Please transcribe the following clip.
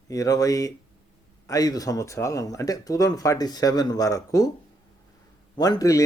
25 సంవత్సరాలు, అంటే 2047 వరకు 1 ట్రిలియన్.